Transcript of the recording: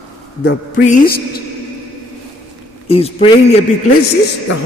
The priest is praying epiclesis, the